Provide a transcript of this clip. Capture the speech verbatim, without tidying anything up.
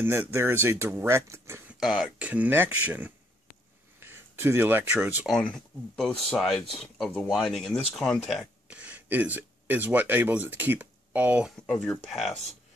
And that there is a direct uh, connection to the electrodes on both sides of the winding, and this contact is, is what enables it to keep all of your paths.